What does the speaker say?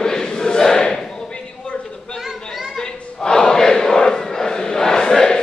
Allegiance to the same. I will obey the orders of the President of the United States. I will obey the orders of the President of the United States.